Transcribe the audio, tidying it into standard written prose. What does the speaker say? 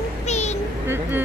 Pink.